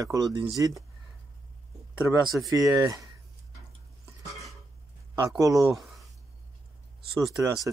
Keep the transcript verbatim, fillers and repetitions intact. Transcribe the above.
Acolo din zid. Trebuia să fie acolo sus, trebuia să